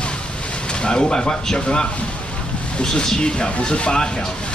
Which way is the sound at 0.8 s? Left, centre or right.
Left.